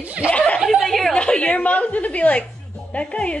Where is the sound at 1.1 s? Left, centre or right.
Left.